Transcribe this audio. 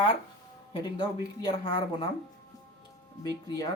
Heading দাও, বিক্রিয়ার হার বনাম বিক্রিয়ার।